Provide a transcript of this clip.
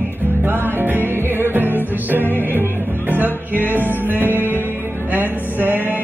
Bei mir bist du schön, so kiss me and say.